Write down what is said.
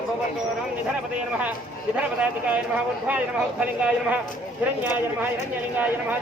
నిధనపతయ నమః, నిధనపదాధికాయ నమః, ఊర్ధ్వాయ నమః, ఉద్ధలింగాయ నమః, హిరణ్యాయ నమః, హిరణ్యలింగాయ నమః.